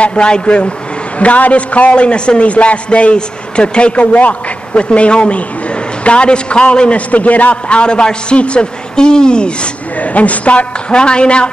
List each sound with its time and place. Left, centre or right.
0.0 s a man's voice: left
7.1 s a man's voice: left
9.9 s a man's voice: left